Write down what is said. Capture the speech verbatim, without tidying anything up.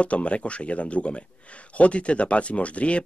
Potom rekoše jedan drugome: Hodite da bacimo ždrijeb.